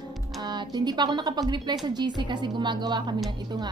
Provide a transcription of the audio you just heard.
At hindi pa ako nakapag-reply sa GC kasi gumagawa kami ng ito nga.